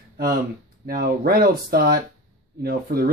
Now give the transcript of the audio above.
Now, Reynolds thought, you know, for the